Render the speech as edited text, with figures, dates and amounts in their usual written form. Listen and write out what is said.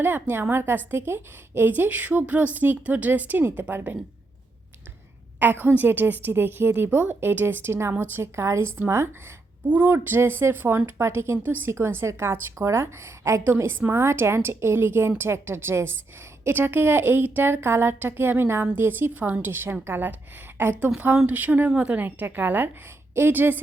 আপনি আমার কাছ থেকে এই যে শুভ্র স্নিগ্ধ ড্রেসটি নিতে পারবেন। এখন যে ড্রেসটি দেখিয়ে দিব, এই ড্রেসটির নাম হচ্ছে কারিজমা। পুরো ড্রেসের ফ্রন্ট পার্টে কিন্তু সিকোয়েন্সের কাজ করা, একদম smart and elegant একটা ড্রেস। এইটার কালারটাকে আমি নাম দিয়েছি ফাউন্ডেশন কালার, একদম ফাউন্ডেশনের মতন একটা কালার। এই ড্রেস।